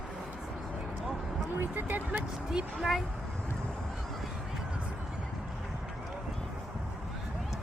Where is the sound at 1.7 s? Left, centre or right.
Right.